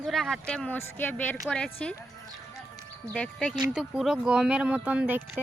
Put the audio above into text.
বন্ধুরা, হাতে মশকে বের করেছি, দেখতে কিন্তু পুরো গমের মতন দেখতে।